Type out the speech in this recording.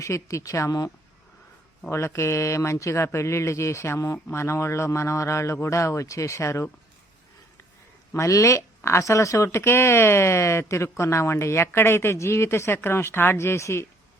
భవిష్యత్తు ఇచ్చాము. వాళ్ళకి మంచిగా పెళ్ళిళ్ళు చేశాము. మనవాళ్ళు మనవరాళ్ళు కూడా వచ్చేసారు. మళ్ళీ అసలు చోటుకే తిరుక్కున్నామండి. ఎక్కడైతే జీవిత చక్రం స్టార్ట్ చేసి.